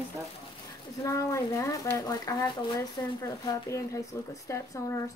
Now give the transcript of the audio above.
It's not only that, but like I have to listen for the puppy in case Lucas steps on her.